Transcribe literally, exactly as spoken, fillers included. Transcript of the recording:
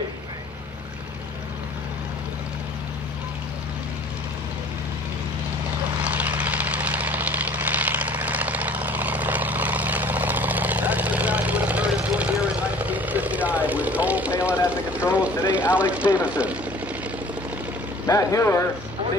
That's the sound you would have heard if you were here in nineteen fifty-nine with Cole Palin at the controls. Today, Alex Davison. Matt Hewer.